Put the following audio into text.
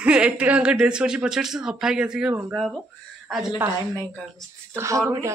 ଏତେ ତାଙ୍କ ଡ୍ରେସ୍ ପଡ଼ିଛି ପଛରେ, ସଫା ହେଇକି ଆସିକି ଭଙ୍ଗା ହବ। ଆଜି ଟାଇମ୍ ନାହିଁ କାହାକୁ। କାହାକୁ।